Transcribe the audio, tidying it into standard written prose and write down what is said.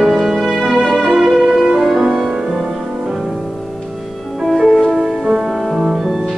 (no speech)